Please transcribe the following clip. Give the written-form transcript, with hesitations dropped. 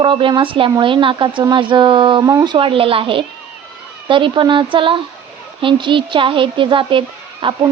Problem असल्यामुळे नाकाचं माझं मांस वाढलेलं आहे. तरी पण चला, ह्यांची इच्छा आहे ते जातेत. आपण.